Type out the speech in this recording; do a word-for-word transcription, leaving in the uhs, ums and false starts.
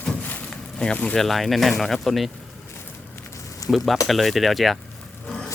นี่ครับมันจะลายแน่นๆหน่อยครับต้นนี้ บึบบับกันเลยทีเดียวเจีย